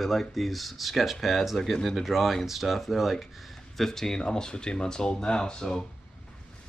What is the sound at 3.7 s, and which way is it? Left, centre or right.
Speech, centre.